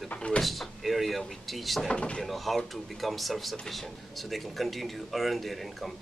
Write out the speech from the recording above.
The poorest area, we teach them, how to become self-sufficient so they can continue to earn their income.